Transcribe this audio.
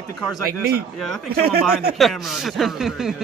The cars like this. Me. Yeah, I think someone behind the camera. This car was very good.